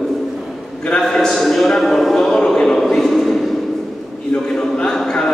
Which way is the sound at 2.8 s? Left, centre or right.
Centre.